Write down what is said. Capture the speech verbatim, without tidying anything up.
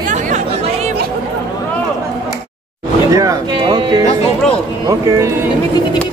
Ya, oke. Oke.